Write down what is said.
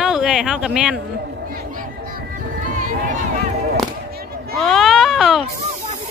ເອື້ອຍເຮົາກໍແມ່ນ. ໂອ້